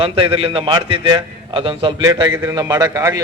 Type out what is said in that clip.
ಸ್ವಂತ ಇದರಿಂದ ಮಾಡ್ತಿದ್ದೆ. ಅದೊಂದು ಸ್ವಲ್ಪ ಲೇಟ್ ಆಗಿದ್ರಿಂದ ಮಾಡಕ್ ಆಗ್ಲಿಲ್ಲ.